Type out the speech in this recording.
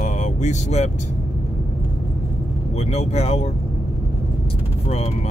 We slept with no power from